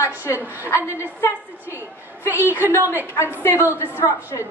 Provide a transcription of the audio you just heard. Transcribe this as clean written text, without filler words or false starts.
Action and the necessity for economic and civil disruption.